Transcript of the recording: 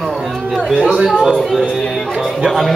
And the best of the.